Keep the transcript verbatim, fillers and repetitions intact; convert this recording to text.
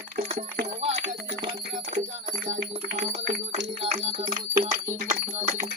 गोवा कसे पत्र पूजन त्याची पावल ज्योती राजान पुत्राचे पुत्राचे.